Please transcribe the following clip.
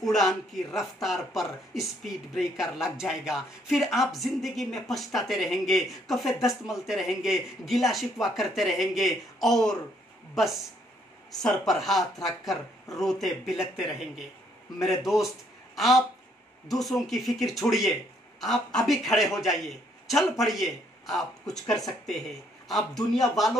उड़ान की रफ्तार पर स्पीड ब्रेकर लग जाएगा। फिर आप जिंदगी में पछताते रहेंगे, कफे दस्त मलते रहेंगे, गिला शिकवा करते रहेंगे और बस सर पर हाथ रखकर रोते बिलखते रहेंगे। मेरे दोस्त, आप दूसरों की फिक्र छोड़िए, आप अभी खड़े हो जाइए, चल पड़िए, आप कुछ कर सकते हैं। आप दुनिया वालों।